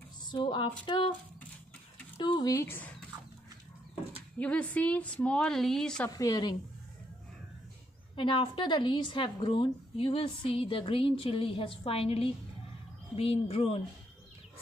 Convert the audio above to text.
So after 2 weeks, you will see small leaves appearing. And after the leaves have grown, you will see the green chilli has finally been grown.